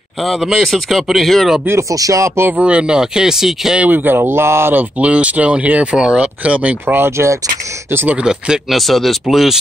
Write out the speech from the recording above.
The Masons Company here at our beautiful shop over in KCK. We've got a lot of bluestone here for our upcoming project. Just look at the thickness of this blue.